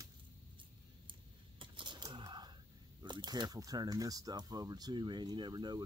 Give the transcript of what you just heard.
Gotta be careful turning this stuff over too, man. You never know.